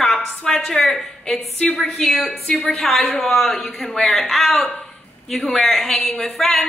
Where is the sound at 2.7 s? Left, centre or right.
Centre.